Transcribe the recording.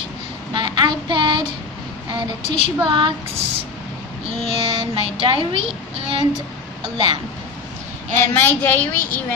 My iPad and a tissue box and my diary and a lamp. And my diary even.